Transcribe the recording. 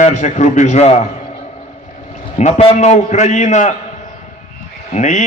Перших рубежах. Напевно, Україна не